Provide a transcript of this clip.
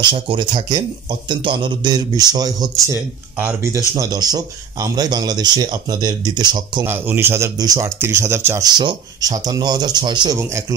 করে থাকেন। অত্যন্ত আনন্দের বিষয় হচ্ছে আর বিদেশ নয় দর্শক, আমরাই বাংলাদেশে আপনাদের দিতে সক্ষম। 19,200, 38,400, 57,600 এবং 1।